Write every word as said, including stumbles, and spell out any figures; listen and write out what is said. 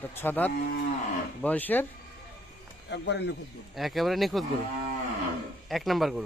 ছ দাঁত বয়সের। একবারে নিখুঁত গরু। একেবারে নিখুঁত গরু, এক নাম্বার গরু।